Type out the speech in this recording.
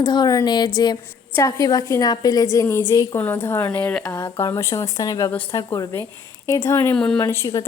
ধরনের যে চাকরি বাকরি না পেলে যে নিজেই কোনো ধরনের কর্মসংস্থানের ব্যবস্থা করবে, এই ধরনের মন মানসিকতা।